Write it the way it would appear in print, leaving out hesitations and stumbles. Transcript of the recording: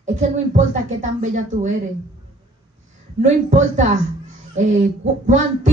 Es que no importa qué tan bella tú eres. No importa cuán